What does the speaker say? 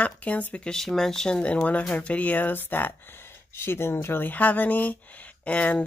Napkins because she mentioned in one of her videos that she didn't really have any. And